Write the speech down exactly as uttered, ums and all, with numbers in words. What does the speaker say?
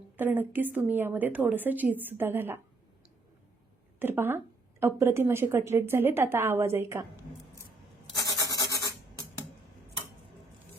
तर नक्कीच तुम्ही यामध्ये थोडंसं चीजसुद्धा घाला. तर पहा, अप्रतिम असे कटलेट झालेत. आता आवाज ऐका.